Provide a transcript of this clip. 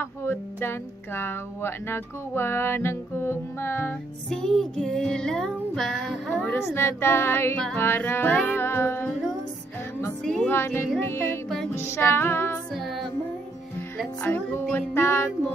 Nahutdan ka, wa naguwa ng gugma. Sige lang, bahala. Oras na day para makuha na nimo siya. Ay huwatag mo.